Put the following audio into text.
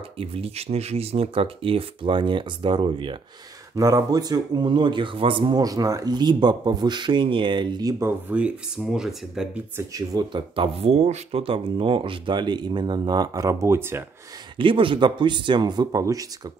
И в личной жизни, как и в плане здоровья. На работе у многих возможно либо повышение, либо вы сможете добиться чего-то того, что давно ждали именно на работе. Либо же, допустим, вы получите какую-то